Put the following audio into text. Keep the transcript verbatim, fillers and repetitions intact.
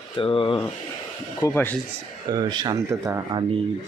तर खूप अशीच शांतता आणि.